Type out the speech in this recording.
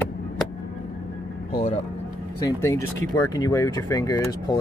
Pull it up. Same thing, just keep working your way with your fingers, pull